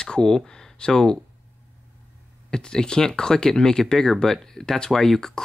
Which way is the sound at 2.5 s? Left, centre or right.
Centre.